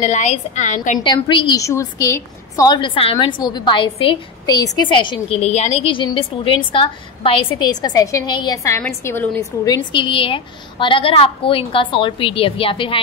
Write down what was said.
Analyse and contemporary issues के solve assignments, वो भी 22 से 23 के सेशन के लिए, यानी कि जिन भी स्टूडेंट्स का 22 से 23 का सेशन है, ये असाइनमेंट्स केवल उन्हीं स्टूडेंट्स के लिए है। और अगर आपको इनका सॉल्व PDF या फिर।